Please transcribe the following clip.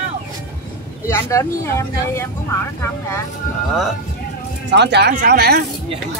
Bây giờ anh đến với em đi, em cũng hỏi không nè. Đó. Sao anh chàng sao nè?